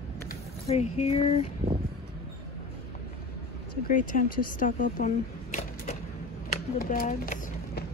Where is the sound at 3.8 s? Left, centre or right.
Left.